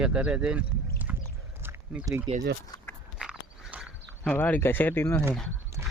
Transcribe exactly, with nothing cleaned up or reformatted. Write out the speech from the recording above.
ઘરે જઈને નીકળી ગયા. જો, વાડી કાંઈ સેટી નથી.